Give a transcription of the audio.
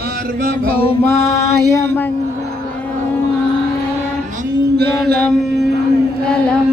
సార్వభౌమాయ మంగళం. మంగళం.